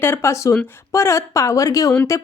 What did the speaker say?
पासून परत पावर घेऊन ते.